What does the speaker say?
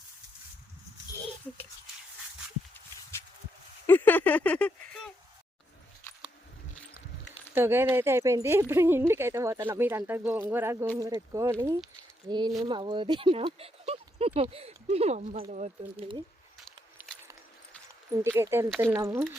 తొగేదైతే అయిపోయింది. ఇప్పుడు ఇంటికైతే పోతున్నాం. ఇదంతా గోంగూర గోంగూర ఎత్తుకొని నేను మా వదిన మా అమ్మ పోతుంది. ఇంటికైతే వెళ్తున్నాము.